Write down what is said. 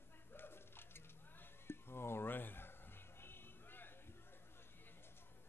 All right.